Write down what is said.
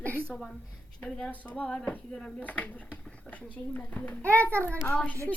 Şuradaki sobanın. Şurada bir tane soba var, belki görebiliyorsunuzdur. Şunu çekeyim, belki görebiliyorsunuz. Evet arkadaşlar. Aa, şurada.